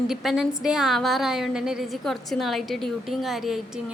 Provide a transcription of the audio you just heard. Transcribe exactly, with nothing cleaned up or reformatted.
Independence day ആവാറായതുകൊണ്ട് തന്നെ രജി കുറച്ച് നാളായിട്ട് ഡ്യൂട്ടിയും കാര്യമായിട്ട്.